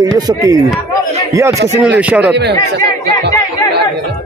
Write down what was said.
Yusuke. Yads Casinillo, shout out.